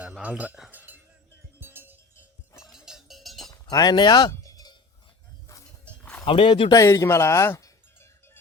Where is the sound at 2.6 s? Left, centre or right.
Centre.